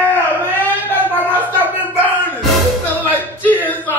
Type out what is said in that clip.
Man, that's why my stuff been burning. It smell like cheese.